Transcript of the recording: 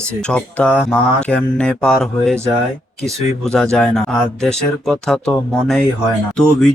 সপ্তাহ মাস কেমনে পার হয়ে যায় কিছুই বোঝা যায় না, আর দেশের কথা তো মনেই হয় না। তো।